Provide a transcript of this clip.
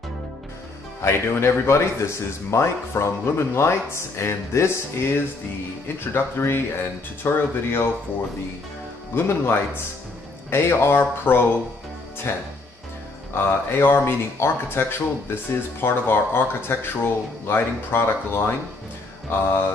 How you doing, everybody? This is Mike from Lumenlights, and this is the introductory and tutorial video for the Lumenlights AR Pro 10. AR meaning architectural. This is part of our architectural lighting product line.